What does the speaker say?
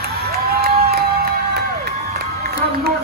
From North